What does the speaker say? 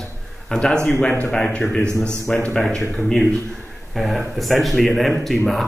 And as you went about your business, went about your commute, essentially an empty map.